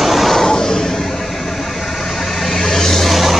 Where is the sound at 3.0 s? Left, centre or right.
Centre.